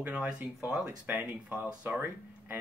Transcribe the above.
Organizing file, expanding file, sorry, and